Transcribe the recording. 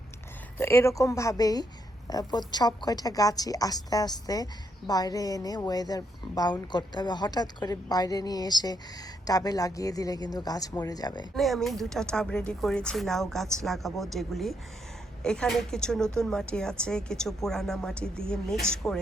তো এরকমভাবেই সব কয়টা গাছই আস্তে আস্তে বাইরে এনে ওয়েদার বাউন্ড করতে হবে। হঠাৎ করে বাইরে নিয়ে এসে টাবে লাগিয়ে দিলে কিন্তু গাছ মরে যাবে। এখানে আমি দুটা টাব রেডি করেছি, লাউ গাছ লাগাবো যেগুলি। এখানে কিছু নতুন মাটি আছে, কিছু পুরানা মাটি দিয়ে মিক্স করে।